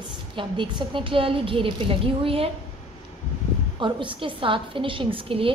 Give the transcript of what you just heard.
ये आप देख सकते हैं क्लियरली घेरे पे लगी हुई है और उसके साथ फिनिशिंग्स के लिए।